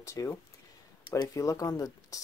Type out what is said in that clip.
2. But if you look on the